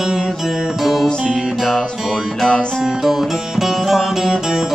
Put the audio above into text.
Mi, re, do, si, la, sol, la, si, do, re, mi, fa, mi, re,